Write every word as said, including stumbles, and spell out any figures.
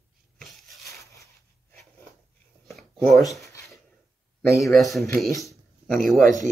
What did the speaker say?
Of course, may he rest in peace when he was the